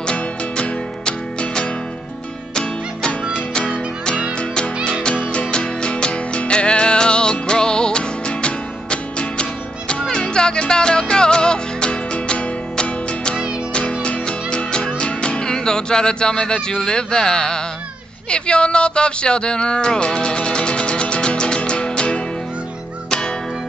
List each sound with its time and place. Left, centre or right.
0.1 s music: left
5.5 s music: left